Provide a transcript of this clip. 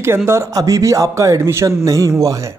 के अंदर अभी भी आपका एडमिशन नहीं हुआ है।